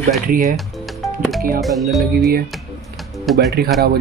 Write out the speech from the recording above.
Battery है जो कि यहाँ पे अंदर लगी हुई है, वो बैटरी ख़राब हो।